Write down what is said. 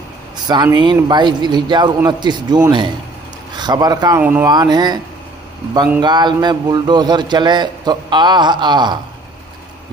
सामीन, 22 ज़िलहिज्जा और 29 जून है। ख़बर का उन्वान है, बंगाल में बुलडोज़र चले तो आह आह।